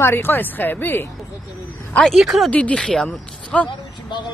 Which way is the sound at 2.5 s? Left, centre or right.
Centre.